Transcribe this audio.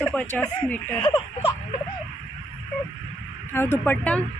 150 metre. और दुपट्टा?